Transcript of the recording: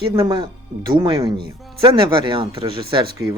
Думаю, ні. Це не варіант режисерської.